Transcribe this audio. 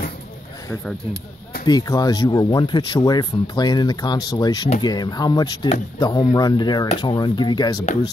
Great for our team. Because you were one pitch away from playing in the consolation game. How much did the home run, did Eric's home run, give you guys a boost?